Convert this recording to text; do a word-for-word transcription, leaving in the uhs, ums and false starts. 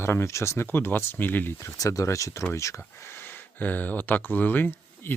Грамів часнику двадцять мілілітрів. Це, до речі, троєчка. Е, отак влили. І